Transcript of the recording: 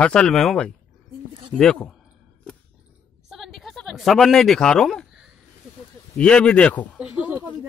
Hustle में हूँ भाई, देखो सबन नहीं दिखा रहा हूँ मैं, ये भी देखो।